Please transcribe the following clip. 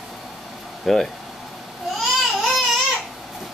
Really?